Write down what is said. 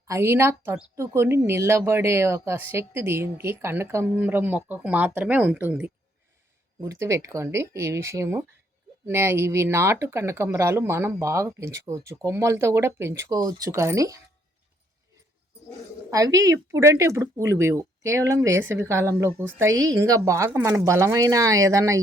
అయినా తట్టుకొని నిలబడే ఒక శక్తి దీనికి కనకాంబరం మొక్కకు మాత్రమే ఉంటుంది. గుర్తుపెట్టుకోండి ఈ విషయము. ఇవి నాటు కనకాంబరాలు మనం బాగా పెంచుకోవచ్చు, కొమ్మలతో కూడా పెంచుకోవచ్చు. కానీ అవి ఎప్పుడంటే ఇప్పుడు పూలు వేవు, కేవలం వేసవి కాలంలో పూస్తాయి. ఇంకా బాగా మన బలమైన ఏదన్నా.